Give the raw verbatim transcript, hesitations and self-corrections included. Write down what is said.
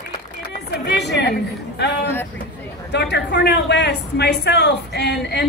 It is a vision of Doctor Cornel West, myself, and, and